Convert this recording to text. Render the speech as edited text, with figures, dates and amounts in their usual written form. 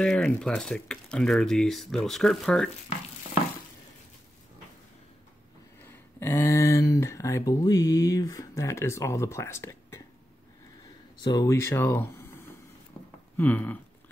There, and plastic under the little skirt part. And I believe that is all the plastic. So we shall,